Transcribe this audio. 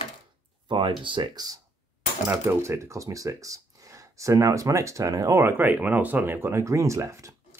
5, 6. And I've built it. It cost me 6. So now it's my next turn. And all right, great. And when oh, suddenly I've got no greens left.